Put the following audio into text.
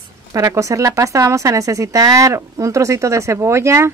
Para cocer la pasta vamos a necesitar un trocito de cebolla.